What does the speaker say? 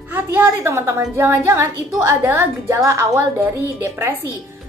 Hati-hati teman-teman, jangan-jangan itu adalah gejala awal dari depresi.